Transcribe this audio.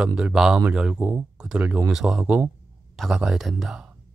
여러분들 마음을 열고 그들을 용서하고 다가가야 된다.